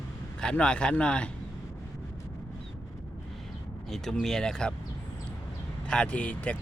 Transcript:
ขันหน่อยขันหน่อย นี่ตัวเมียนะครับ ท่าที่จะ